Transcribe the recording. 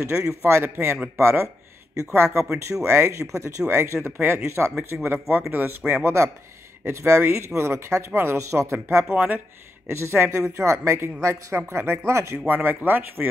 To do, you fry the pan with butter. You crack open 2 eggs. You put the 2 eggs in the pan. You start mixing with a fork until it's scrambled up. It's very easy. You put a little ketchup on it, a little salt and pepper on it. It's the same thing with making like some kind of like lunch. You want to make lunch for your